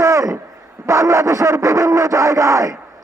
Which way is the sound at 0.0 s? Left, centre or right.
Right.